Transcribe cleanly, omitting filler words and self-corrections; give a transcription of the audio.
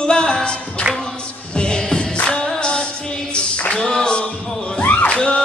I won't hesitate no more.